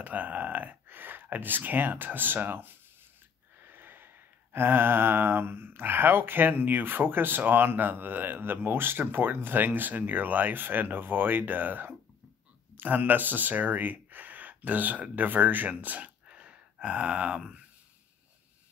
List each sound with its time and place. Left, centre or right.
0.0 s speech: right